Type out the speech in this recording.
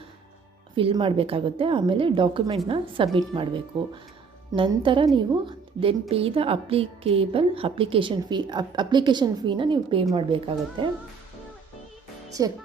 Fill ಮಾಡಬೇಕಾಗುತ್ತೆ. ಆಮೇಲೆ ಡಾಕ್ಯುಮೆಂಟ್ನ submit ಮಾಡಬೇಕು. ನಂತರ ನೀವು then pay the applicable application fee. Application ಫೀನ ನೀವು ಪೇ ಮಾಡಬೇಕಾಗುತ್ತೆ. ಚೆಕ್.